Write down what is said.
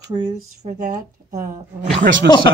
Cruise for that. The Christmas.